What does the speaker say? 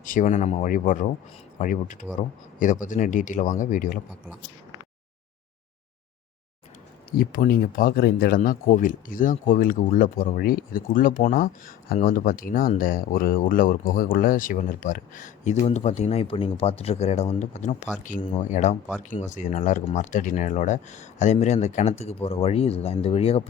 சிவனை நம்ம வழிபடுறோம், வழிபட்டுட்டு வரோம். இதை பற்றின டீட்டெயிலை வாங்க வீடியோவில் பார்க்கலாம். இப்போ நீங்கள் பார்க்குற இந்த இடம் தான் கோவில். இதுதான் கோவிலுக்கு உள்ளே போகிற வழி. இதுக்கு உள்ளே போனால் அங்கே வந்து பார்த்திங்கன்னா அந்த ஒரு உள்ள ஒரு குகைக்குள்ளே சிவன் இருப்பார். இது வந்து பார்த்திங்கன்னா இப்போ நீங்கள் பார்த்துட்டு இருக்கிற இடம் வந்து பார்த்திங்கன்னா பார்க்கிங் இடம். பார்க்கிங் வசதி நல்லாயிருக்கும் மரத்தடி நிழலோட. அதேமாரி அந்த கிணத்துக்கு போகிற வழி இதுதான். இந்த வழியாக.